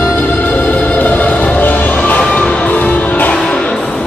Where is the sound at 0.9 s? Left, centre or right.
Left.